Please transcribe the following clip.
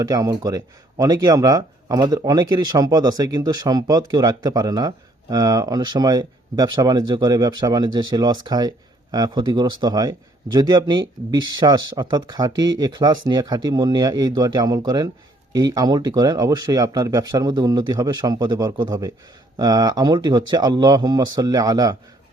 আমল করে। অনেকে আমাদের অনেকেরই সম্পদ আছে, কিন্তু সম্পদ কেউ রাখতে পারে না। অনেক সময় ব্যবসা বাণিজ্য করে, ব্যবসা বাণিজ্যে সে লস খায়, ক্ষতিগ্রস্ত হয়। যদি আপনি বিশ্বাস অর্থাৎ খাঁটি এখলাস নিয়ে, খাঁটি মন নিয়ে এই দোয়াটি আমল করেন, এই আমলটি করেন, অবশ্যই আপনার ব্যবসার মধ্যে উন্নতি হবে, সম্পদে বরকত হবে। আমলটি হচ্ছে আল্লাহুম্মা সাল্লি আলা।